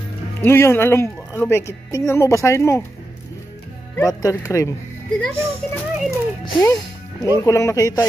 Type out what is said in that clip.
Ano yun? Alam, ano ba? Tingnan mo, basahin mo. Buttercream. Di dati ko kinakain eh. Eh? Ngayon ko lang nakita.